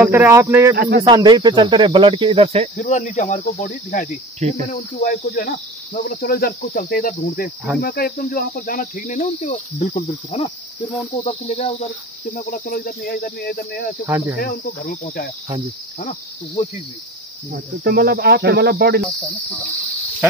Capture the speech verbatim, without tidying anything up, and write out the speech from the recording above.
चलते रहे आपने निशानदेही पे चलते रहे ब्लड के इधर से, फिर वो नीचे हमारे को बॉडी दिखाई दी। ठीक है। मैंने उनकी वाइफ को जो है ना, मैं बोला चलो इधर को चलते, इधर ढूंढते, हाँ। मैं कहा एकदम जो वहाँ पर जाना ठीक नहीं ना उनके, बिल्कुल बिल्कुल है ना। फिर मैं उनको उधर से ले गया, उधर से मैं बोला चलो इधर नहीं है, इधर नहीं है, इधर नहीं है, ऐसे हाँ जी, उनको घर में पहुंचाया। हाँ जी, है ना। तो वो चीज हुई। तो, तो मतलब आप मतलब बॉडी।